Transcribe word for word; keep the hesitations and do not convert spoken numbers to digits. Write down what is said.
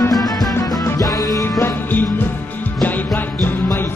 ใหญ่พระอินทร์ใหญ่พระอินทร์ไม่